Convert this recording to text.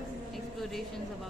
Explorations about.